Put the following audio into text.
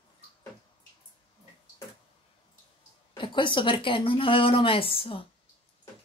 E questo perché non avevano messo.